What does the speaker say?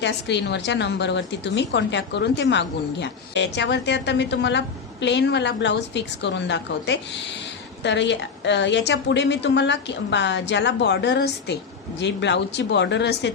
त्या स्क्रीनवरच्या नंबरवरती तुम्ही कॉन्टॅक्ट करून ते मागून घ्या. याच्यावरती आता मी तुम्हाला प्लेनवाला ब्लाऊज फिक्स करून दाखवते. तर याच्या पुढे मी तुम्हाला ज्याला बॉर्डर असते, जे ब्लाऊजची बॉर्डर असते.